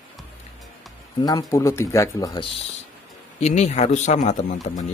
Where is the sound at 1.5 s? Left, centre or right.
Centre.